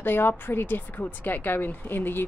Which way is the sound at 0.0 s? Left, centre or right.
Left.